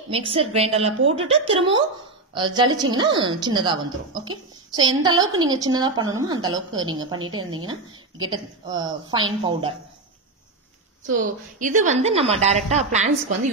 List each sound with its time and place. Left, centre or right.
0.1 s a woman's voice: centre
11.1 s a woman's voice: right